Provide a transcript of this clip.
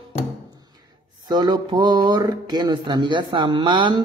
Solo porque nuestra amiga Samantha.